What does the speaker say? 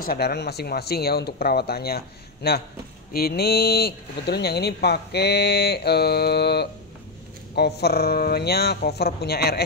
Kesadaran masing-masing ya untuk perawatannya. Nah, ini kebetulan yang ini pakai covernya cover punya RS.